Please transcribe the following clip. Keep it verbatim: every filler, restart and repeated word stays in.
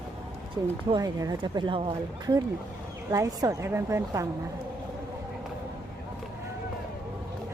ชิงถ้วยเดี๋ยวเราจะไปรอขึ้น ไลฟ์สดให้เพื่อนๆฟังนะคะ